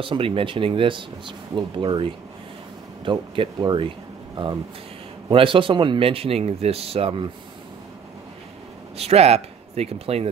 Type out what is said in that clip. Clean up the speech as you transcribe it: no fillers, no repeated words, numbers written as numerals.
Somebody mentioning this, it's a little blurry. Don't get blurry. When I saw someone mentioning this strap, they complained that